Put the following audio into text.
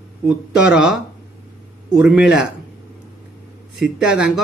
ଉତ୍ତର ଉର୍ମିଳା। ସୀତା ତାଙ୍କ।